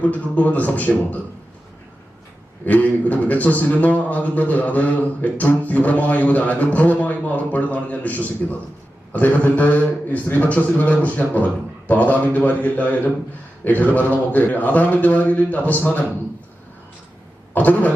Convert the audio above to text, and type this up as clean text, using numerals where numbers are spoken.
ചെയ്യപ്പെട്ടിട്ടുണ്ടോ എന്ന സംശയമുണ്ട്. ഈ ഒരു മികച്ച സിനിമ ആകുന്നത് അത് ഏറ്റവും തീവ്രമായ ഒരു അനുഭവമായി മാറുമ്പോഴെന്നാണ് ഞാൻ വിശ്വസിക്കുന്നത്. അദ്ദേഹത്തിന്റെ ഈ സ്ത്രീപക്ഷ സിനിമകളെ കുറിച്ച് ഞാൻ പറഞ്ഞു. ഇപ്പൊ ആദാമിന്റെ വാരിയെല്ലായാലും യക്ഷയുടെ മരണമൊക്കെ, ആദാമിന്റെ വാരിയലിന്റെ അവസാനം അതൊരു